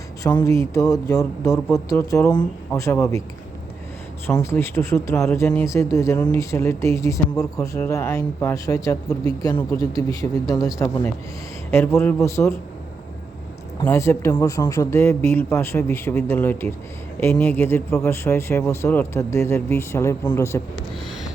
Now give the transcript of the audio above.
সংগৃহীত দরপত্র চরম অস্বাভাবিক। সংশ্লিষ্ট সূত্র আরও জানিয়েছে, 2019 সালের 23 ডিসেম্বর খসড়া আইন পাশ হয় চাঁদপুর বিজ্ঞান ও প্রযুক্তি বিশ্ববিদ্যালয় স্থাপনের। এরপরের বছর 9 সেপ্টেম্বর সংসদে বিল পাশ হয় বিশ্ববিদ্যালয়টির। এই নিয়ে গেজেট প্রকাশ হয় সে বছর, অর্থাৎ 2020 সালের 15 সেপ্টেম্বর।